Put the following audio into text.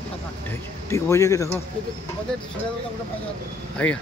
ଠିକ୍, ଟିକେ ବଜେଇକି ଦେଖ। ଆଜ୍ଞା।